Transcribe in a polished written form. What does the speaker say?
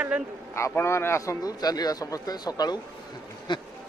ଆପଣମାନେ ଆସନ୍ତୁ, ଚାଲିବା ସମସ୍ତେ ସକାଳୁ।